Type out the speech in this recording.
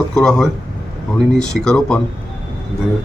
করা হয়, উনি শিকারও পান। যে।